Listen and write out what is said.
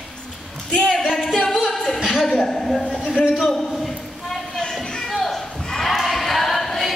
Tėve, ak te būti. Egle, ar tai tikrai tu?